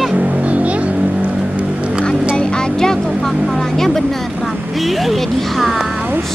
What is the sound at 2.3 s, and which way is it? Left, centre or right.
Vehicle, centre.